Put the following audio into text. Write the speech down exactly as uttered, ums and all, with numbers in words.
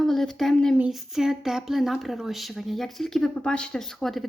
В темне місце, тепле на пророщування. Як тільки ви побачите всходи.